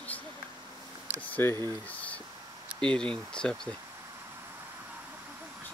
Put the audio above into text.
See, he's eating something.